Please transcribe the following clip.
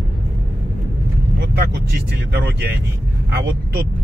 Вот так вот чистили дороги они. А вот тот